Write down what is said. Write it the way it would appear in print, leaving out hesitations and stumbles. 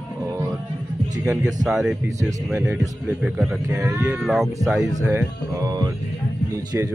और चिकन के सारे पीसेस मैंने डिस्प्ले पे कर रखे हैं। ये लॉन्ग साइज़ है और नीचे जो।